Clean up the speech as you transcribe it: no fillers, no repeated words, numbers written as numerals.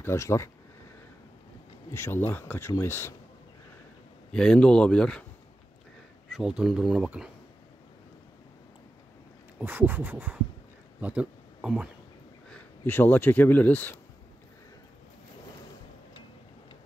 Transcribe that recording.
Arkadaşlar. İnşallah kaçırmayız. Yayında olabilir. Şu oltanın durumuna bakın. Of of of of. Zaten aman. İnşallah çekebiliriz.